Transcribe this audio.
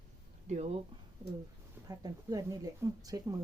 เดี๋ยว ผ้ากันเปื้อนนี่แหละเช็ดมือ